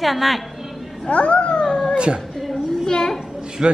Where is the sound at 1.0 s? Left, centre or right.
Left.